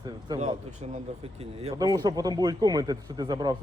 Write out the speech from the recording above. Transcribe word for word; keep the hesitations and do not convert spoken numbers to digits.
Все, все влазить. Да, Тут ще треба хотіння. Я Тому що потім будуть коменти, що ти забрав.